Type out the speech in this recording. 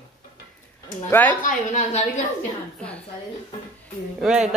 Right? I even answer the question. Answer this. Right.